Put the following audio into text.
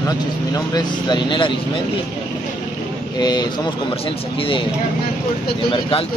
Noches, mi nombre es Darinel Arismendi. Somos comerciantes aquí de Mercalto.